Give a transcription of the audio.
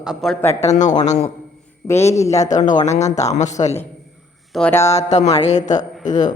അപ്പോൾ പെട്ടെന്ന് ഉണങ്ങും. വെയിലില്ലാത്തതുകൊണ്ട് ഉണങ്ങാൻ താമസമല്ലേ. തോരാത്ത മഴയത്ത് ഇത്.